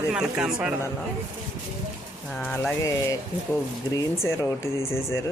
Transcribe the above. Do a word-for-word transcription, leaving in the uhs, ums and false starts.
అయితే తీసుకున్నాను. అలాగే ఇంకో గ్రీన్ చీర ఒకటి తీసేశారు.